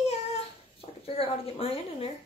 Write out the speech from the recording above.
If I can figure out how to get my hand in there.